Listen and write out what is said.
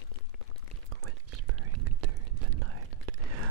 Whispering through the night.